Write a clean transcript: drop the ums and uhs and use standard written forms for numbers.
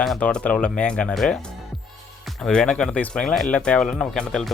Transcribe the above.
தோட்டத்தில் உள்ள மேங்கிணறு. நம்ம வேணா கிணத்தை யூஸ் பண்ணிக்கலாம், இல்லை தேவையில்லைன்னு நம்ம கிணத்தை இழுத்து.